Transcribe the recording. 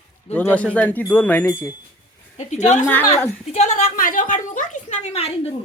2 वर्षाचा आणि ती 2 महिन्याची आहे. तर तिच्यावर राग माझ्यावर काढू नका किसना, मी मारीन धरून.